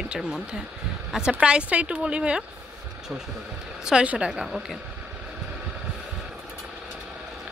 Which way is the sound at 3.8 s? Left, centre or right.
Centre.